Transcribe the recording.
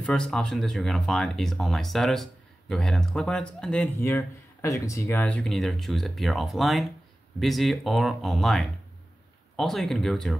The first option that you're gonna find is online status. Go ahead and click on it, and then here, as you can see guys, you can either choose appear offline, busy, or online. Also, you can go to your